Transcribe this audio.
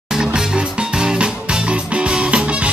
(no speech)